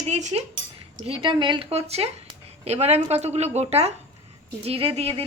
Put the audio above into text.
দিয়েছি, ঘিটা মেল্ট করছে। এবার আমি কতগুলো গোটা জিরে দিয়ে দিলাম।